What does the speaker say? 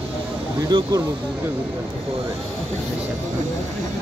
Video করবো ঘুরতে ঘুরতে পরে।